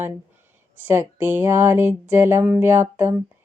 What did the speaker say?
ശക്തിയാലിജ്ജലം വ്യാപ്തം.